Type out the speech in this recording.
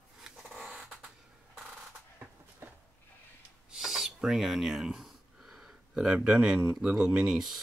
Spring onion that I've done in little mini